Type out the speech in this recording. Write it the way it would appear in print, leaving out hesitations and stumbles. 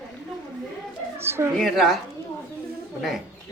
நீ எடுறா. என்ன?